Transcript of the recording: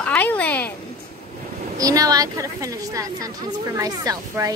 Island. You know, I could have finished that sentence for myself, right?